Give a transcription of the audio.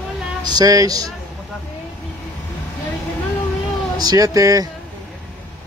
6, 7.